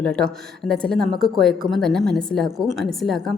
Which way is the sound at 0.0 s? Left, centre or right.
Centre.